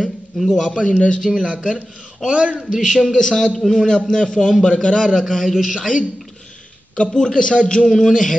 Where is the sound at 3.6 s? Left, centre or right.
Centre.